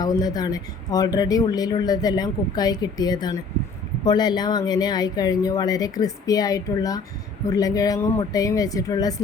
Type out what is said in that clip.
വുന്നതാണ്. Already ഉള്ളിലുള്ളതെല്ലാം കുക്കായി കിട്ടിയതാണ്. ഇപ്പോൾ എല്ലാം അങ്ങനെ ആയിക്കഴിഞ്ഞു. വളരെ ക്രിസ്പി ആയിട്ടുള്ള ഉരുളൻകിഴങ്ങും മുട്ടയും വെച്ചിട്ടുള്ള.